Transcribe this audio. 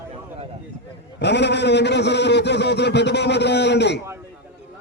రమణమైన వెంకటేశ్వర గారు వచ్చే సంవత్సరం పెద్ద బహుమతి రాయాలండి.